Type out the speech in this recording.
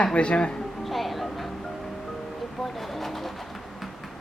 ากเลยใช่ไหม ใช่อร่อยมาก นิ้วโป้งเลย